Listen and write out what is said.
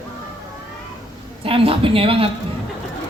แซมครับเป็นไงบ้างครับ